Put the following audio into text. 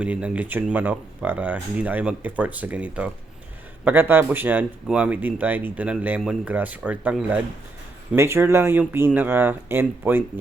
Ng lechon manok para hindi na kayo mag-effort sa ganito. Pagkatapos yan, gumamit din tayo dito ng lemongrass or tanglad. Make sure lang yung pinaka end point.